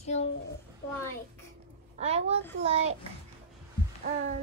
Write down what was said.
You like? I would like.